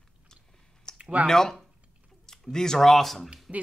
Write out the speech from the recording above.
Wow. Nope. These are awesome.